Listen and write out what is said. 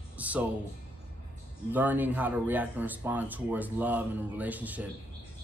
So learning how to react and respond towards love and a relationship.